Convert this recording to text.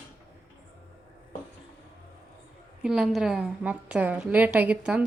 ಇಲ್ಲಾಂದ್ರೆ ಮತ್ತೆ ಲೇಟಾಗಿತ್ತಂದ್ರೆ.